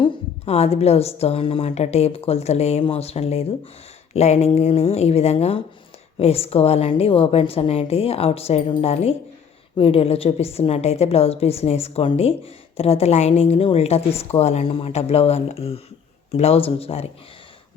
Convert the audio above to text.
ఆది బ్లౌజ్తో అన్నమాట. టేప్ కొలతలు ఏం అవసరం లేదు. లైనింగ్ను ఈ విధంగా వేసుకోవాలండి. ఓపెన్స్ అనేటివి అవుట్ సైడ్ ఉండాలి. వీడియోలో చూపిస్తున్నట్టయితే బ్లౌజ్ పీస్ని వేసుకోండి. తర్వాత లైనింగ్ని ఉల్టా తీసుకోవాలన్నమాట. Blouse sorry.